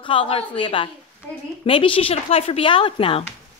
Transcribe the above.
Call Herzliya back. Maybe. Maybe she should apply for Bialik now.